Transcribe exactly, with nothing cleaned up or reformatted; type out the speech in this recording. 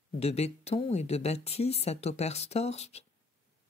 De béton et de bâtisses à Toperstorp.